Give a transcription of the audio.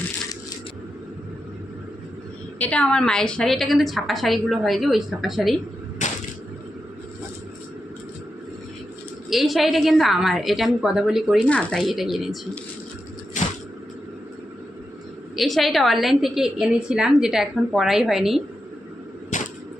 এটা আমার মায়ের শাড়ি, এটা কিন্তু ছাপা শাড়িগুলো হয় যে ওই ছাপা শাড়ি। এই শাড়িটা কিন্তু আমার, এটা আমি পদাবলি করি না, তাই এটা কিনেছি। এই শাড়িটা অনলাইন থেকে এনেছিলাম, যেটা এখন পরাই হয়নি।